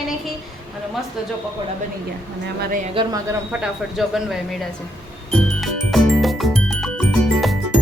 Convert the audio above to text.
નાખી અને મસ્ત જો પકોડા બની ગયા. અને અમારે અહીંયા ગરમા ગરમ ફટાફટ જો બનવાય મળ્યા છે.